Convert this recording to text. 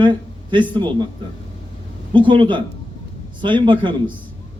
Teslim olmakta. Bu konuda Sayın Bakanımız